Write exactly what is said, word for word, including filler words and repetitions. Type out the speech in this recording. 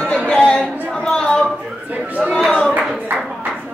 Again. Hello. Hello.